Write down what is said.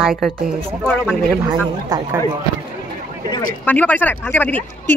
Tie करते हैं इसे। ये मेरे भाई हैं, टाई कर रहे हैं। বান্ধিব পাৰিছা নাই? ভালকে বান্ধিবি।